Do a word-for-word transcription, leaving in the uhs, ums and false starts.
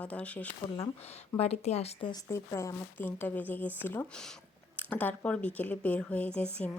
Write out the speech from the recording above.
দাওয়া শেষ করলাম। বাড়িতে আসতে আসতে প্রায় আমার তিনটা বেজে গেছিলো। তারপর বিকেলে বের হয়ে যে সিম।